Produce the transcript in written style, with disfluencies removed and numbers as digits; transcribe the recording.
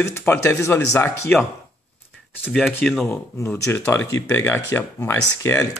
Tu pode até visualizar aqui, ó. Se tu vier aqui no diretório aqui e pegar aqui a MySQL,